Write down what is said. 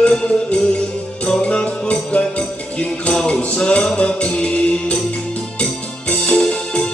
ມື້ອື່ນເຮົານັດພົບກັນ ກິນເຂົ້າສາມັກຄີ.